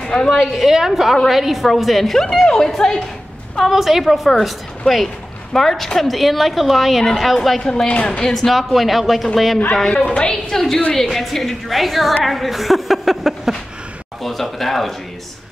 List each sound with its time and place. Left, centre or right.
0.0 s a woman's voice: centre
0.5 s a woman's voice: centre
2.4 s speech: centre
3.6 s a woman's voice: centre
7.6 s speech: centre
8.5 s a woman's voice: centre
9.9 s a woman's voice: left
10.5 s a woman's voice: centre